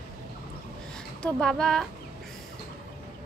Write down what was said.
তো বাবা।